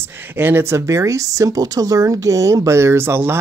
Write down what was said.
And it's a very simple to learn game, but there's a lot